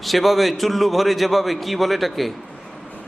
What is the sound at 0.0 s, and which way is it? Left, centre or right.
A man's voice, centre.